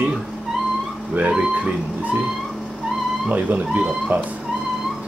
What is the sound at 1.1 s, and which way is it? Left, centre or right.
Speech, right.